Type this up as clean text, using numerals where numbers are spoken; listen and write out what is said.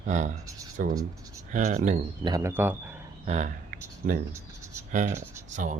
051นะครับแล้วก็152